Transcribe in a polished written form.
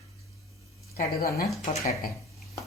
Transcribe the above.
കടുകൊന്ന് പൊട്ടട്ടെ.